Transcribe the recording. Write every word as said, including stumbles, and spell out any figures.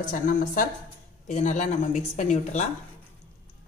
சன்னா மசால். இதை நல்லா நம்ம மிக்ஸ் பண்ணி விட்டுறலாம்.